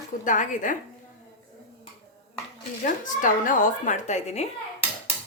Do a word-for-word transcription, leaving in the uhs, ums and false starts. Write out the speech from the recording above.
ಕುದ್ದಾಗಿದೆ. ಈಗ ಸ್ಟವ್ನ ಆಫ್ ಮಾಡ್ತಾ ಇದ್ದೀನಿ.